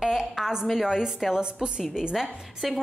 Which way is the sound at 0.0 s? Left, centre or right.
Centre.